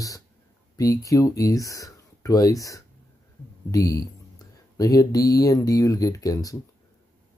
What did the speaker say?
PQ is twice DE. Now here DE and D will get cancelled.